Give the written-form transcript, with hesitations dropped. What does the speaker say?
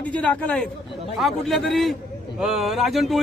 दाखल आहेत. हा कुठल्या तरी राजन टोळी.